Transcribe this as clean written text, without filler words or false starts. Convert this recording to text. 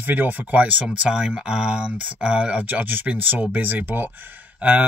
Video for quite some time, and I've just been so busy, but.